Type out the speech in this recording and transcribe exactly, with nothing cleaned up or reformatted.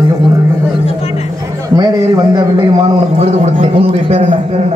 மேடை ஏறி வந்த பிள்ளைக்கு மாணவனுக்கு விருது கொடுத்தேன். உன்னுடைய பேர் என்ன?